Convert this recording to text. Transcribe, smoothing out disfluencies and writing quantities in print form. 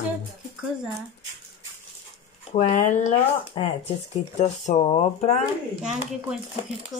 Che cos'è? Quello c'è scritto sopra. E anche questo che cos'è?